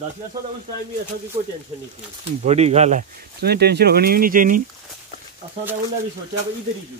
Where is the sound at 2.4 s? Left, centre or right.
Right.